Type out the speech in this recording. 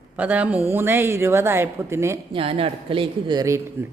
അപ്പോൾ അതാ 3:20 ആയപ്പോത്തിന് ഞാൻ അടുക്കളയ്ക്ക് കയറിയിട്ടുണ്ട്.